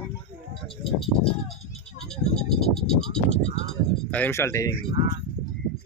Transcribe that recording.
10 నిమిషాలు టైమింగ్.